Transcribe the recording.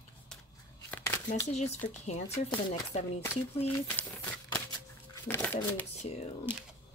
Messages for Cancer for the next 72, please. Next 72.